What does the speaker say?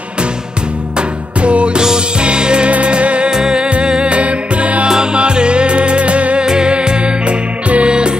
Oh, yo siempre amaré.